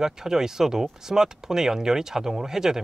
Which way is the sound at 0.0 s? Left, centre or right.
Centre.